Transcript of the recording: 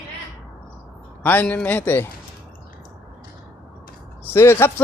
Hai ni me te. ซื้อครับ